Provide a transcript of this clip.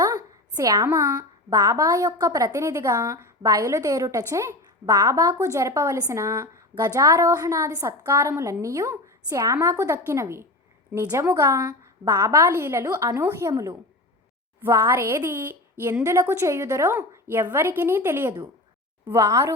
శ్యామ బాబా యొక్క ప్రతినిధిగా బయలుదేరుటచే బాబాకు జరపవలసిన గజారోహణాది సత్కారములన్నీయు శ్యామకు దక్కినవి. నిజముగా బాబా లీలలు అనూహ్యములు. వారేది ఎందులకు చేయుదురో ఎవ్వరికిని తెలియదు. వారు.